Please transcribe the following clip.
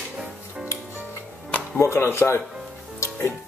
What can I say? It